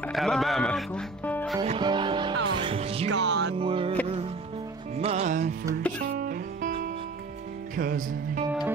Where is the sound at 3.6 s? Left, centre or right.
Right.